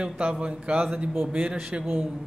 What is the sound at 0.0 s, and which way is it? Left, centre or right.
A man's voice, right.